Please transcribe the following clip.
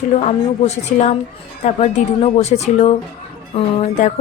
আমিও বসেছিলাম, তারপর দিদুনও বসেছিল। দেখো।